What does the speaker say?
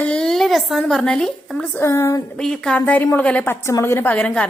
നല്ല രസമാന്ന് പറഞ്ഞാൽ നമ്മൾ ഈ കാന്താരി മുളക് അല്ലെ പച്ചമുളകിന് പകരം കറി.